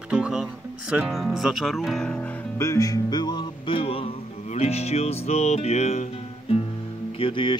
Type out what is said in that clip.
Ptucha sen zaczaruje, byś była, była w liści ozdobie. Kiedy